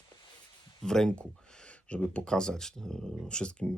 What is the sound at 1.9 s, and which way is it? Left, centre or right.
Speech, left.